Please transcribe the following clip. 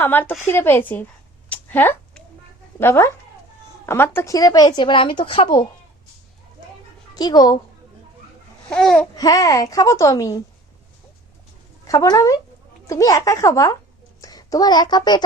আমার তো খিদে পেয়েছে। হ্যাঁ বাবা, আমার তো খিদে পেয়েছে, এবার আমি তো খাবো। কি গো? হ্যাঁ খাবো তো আমি। খাবো না আমি? তুমি একা খাবা, তোমার একা পেট।